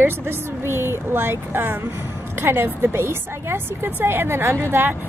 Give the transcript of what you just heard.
So this would be like kind of the base, I guess you could say, and then under that